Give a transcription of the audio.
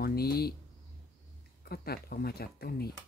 นี้ ก็ตัดออกมาจากต้นนี้